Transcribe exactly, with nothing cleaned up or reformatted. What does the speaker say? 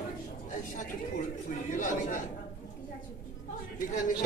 哎，下去捕捕鱼了，你看，你看，你看。